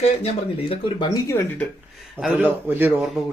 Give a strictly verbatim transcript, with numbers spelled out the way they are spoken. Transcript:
ഞാൻ പറഞ്ഞില്ലേ, ഇതൊക്കെ ഒരു ഭംഗിക്ക് വേണ്ടിയിട്ട് അതൊരു വലിയൊരു ഓർമ്മ.